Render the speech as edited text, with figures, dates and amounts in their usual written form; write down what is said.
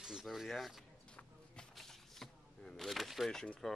Zodiac. And the registration card.